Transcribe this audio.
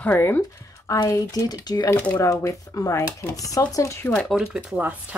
Home. I did do an order with my consultant who I ordered with last time.